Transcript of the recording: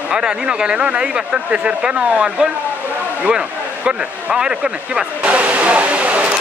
Ahora Nino Canelón ahí bastante cercano al gol. Y bueno, córner, vamos a ver el córner, ¿qué pasa?